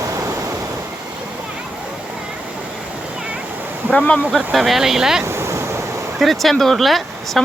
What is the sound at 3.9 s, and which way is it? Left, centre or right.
Speech, left.